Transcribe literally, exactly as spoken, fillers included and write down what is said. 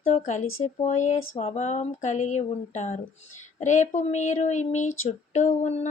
కలిసిపోయే స్వభావం కలిగి ఉంటారు. రేపు మీరు మీ చుట్టూ ఉన్న.